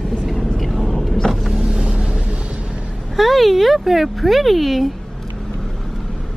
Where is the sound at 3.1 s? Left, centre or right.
Centre.